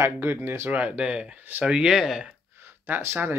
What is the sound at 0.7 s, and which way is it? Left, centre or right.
Speech, right.